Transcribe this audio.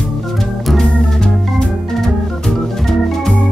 (no speech)